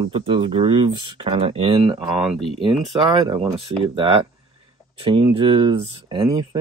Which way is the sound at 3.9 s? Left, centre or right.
Centre.